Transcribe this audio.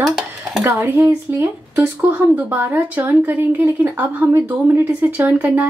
गाढ़ी है इसलिए। तो इसको हम दोबारा चर्न करेंगे, लेकिन अब हमें 2 मिनट इसे चर्न करना।